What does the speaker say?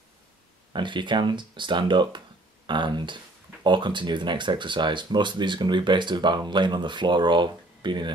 And if you can, stand up and or continue the next exercise. Most of these are going to be based about laying on the floor or being in a